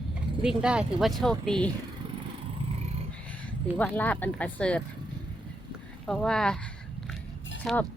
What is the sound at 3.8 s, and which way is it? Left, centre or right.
Speech, centre.